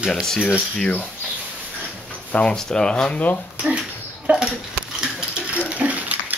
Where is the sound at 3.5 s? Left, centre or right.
Right.